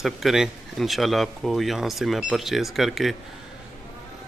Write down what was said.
करें, इंशाल्लाह आपको यहाँ से मैं परचेज़ करके।